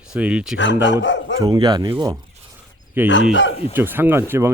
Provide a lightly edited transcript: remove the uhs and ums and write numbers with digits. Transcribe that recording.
그래서 일찍 한다고 좋은 게 아니고 이게 이쪽 산간지방.